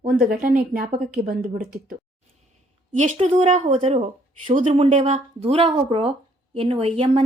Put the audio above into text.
ಒಂದು ಘಟನೆ ಜ್ಞಾಪಕಕ್ಕೆ ಬಂದು ಬಿಡುತ್ತಿತ್ತು. ಎಷ್ಟು ದೂರ ಹೋದರೂ ಶೂದ್ರ ಮುಂಡೇವಾ ದೂರ ಹೋಗ್ರೋ ಎನ್ನುವ.